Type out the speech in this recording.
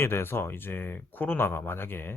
대해서 이제 코로나가 만약에